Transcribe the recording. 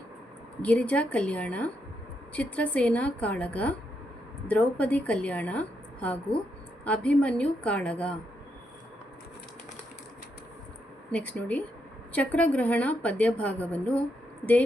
ಗಿರಿಜಾ ಕಲ್ಯಾಣ, ಚಿತ್ರಸೇನಾ ಕಾಳಗ, ದ್ರೌಪದಿ ಕಲ್ಯಾಣ ಹಾಗೂ ಅಭಿಮನ್ಯು ಕಾಳಗ. ನೆಕ್ಸ್ಟ್ ನೋಡಿ, ಚಕ್ರಗ್ರಹಣ ಪದ್ಯಭಾಗವನ್ನು ದೇವಿ.